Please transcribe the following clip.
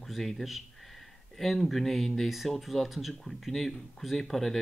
Kuzeydir. En güneyinde ise 36. Güney kuzey paraleli.